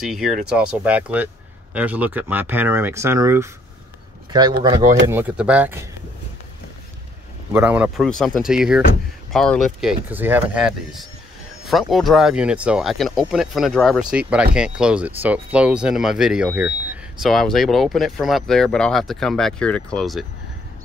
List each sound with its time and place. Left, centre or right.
0.0 s speech: centre
7.5 s speech: centre